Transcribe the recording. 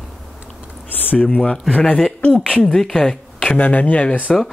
C'est moi. Je n'avais aucune idée que ma mamie avait ça.